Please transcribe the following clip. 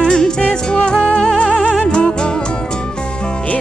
Is one.